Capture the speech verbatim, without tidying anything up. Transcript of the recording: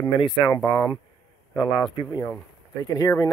Mini sound bomb. It allows people, you know, they can hear me now.